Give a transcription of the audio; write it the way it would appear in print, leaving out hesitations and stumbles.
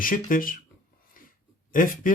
Eşittir. F1.